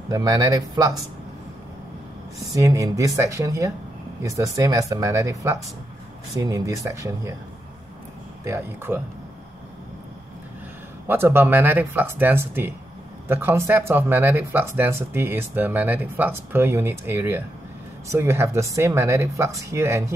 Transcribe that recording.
The magnetic flux seen in this section here is the same as the magnetic flux seen in this section here. They are equal. What about magnetic flux density? The concept of magnetic flux density is the magnetic flux per unit area. So you have the same magnetic flux here and